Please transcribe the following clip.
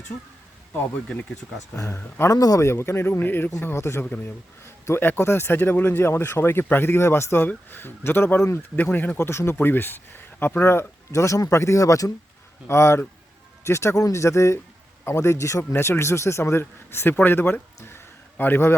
কিছু অবৈজ্ঞানিক কিছু কাজকর্ম। হ্যাঁ, আনন্দভাবে যাবো কেন এরকমভাবে হতাশ হবে কেন যাবো? তো এক কথা স্যার যেটা বললেন যে আমাদের সবাইকে প্রাকৃতিকভাবে বাঁচতে হবে যতটা পারুন। দেখুন এখানে কত সুন্দর পরিবেশ, আপনারা যথাসম্ভব প্রাকৃতিকভাবে বাঁচুন আর চেষ্টা করুন যে যাতে আমাদের যেসব ন্যাচারাল রিসোর্সেস আমাদের সেভ করা যেতে পারে। আর এভাবে।